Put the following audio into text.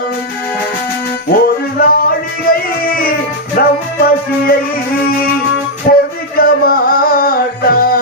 ஒரு நாழிகை நம் பசியை பொறுக்க மாட்டான்.